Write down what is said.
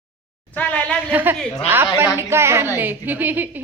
चालायला लागले होते. आपण काय आणले?